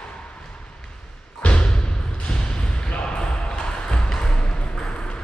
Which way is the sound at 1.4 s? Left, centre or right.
Left.